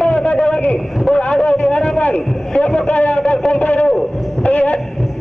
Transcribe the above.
Saja lagi berada di hadapan. Siapakah yang akan sampai dulu? Lihat.